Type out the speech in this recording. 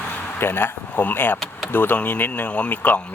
เดี๋ยวนะ ผมแอบดูตรงนี้นิดนึงว่ามีกล่อง